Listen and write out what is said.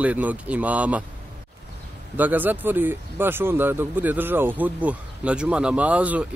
Uglednog imama. Da ga zatvori baš onda dok bude držao hutbu na džuma namazu.